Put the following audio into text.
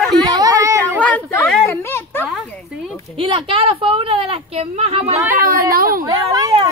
Y ahora aguanta. Que me toque. Sí. Y la Caro fue una de las que más aguantaba aún.